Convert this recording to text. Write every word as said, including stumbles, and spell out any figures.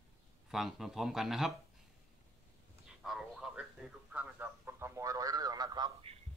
ฟังพร้อมๆกันนะครับ ฮัลโหลครับ FC ทุกท่านครับคนทำมวยร้อยเรื่องนะครับ